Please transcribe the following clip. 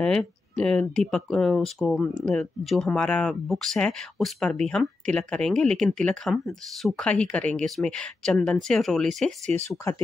दीपक उसको जो हमारा बुक्स है उस पर भी हम तिलक करेंगे, लेकिन तिलक हम सूखा ही करेंगे, उसमें चंदन से और रोली से सूखा।